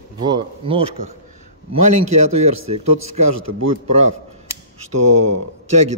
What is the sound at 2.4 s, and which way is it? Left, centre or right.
Speech, right.